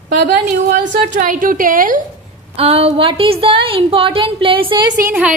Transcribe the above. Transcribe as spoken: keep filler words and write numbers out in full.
Pavan, you also try to tell uh, what is the important places in Hyderabad.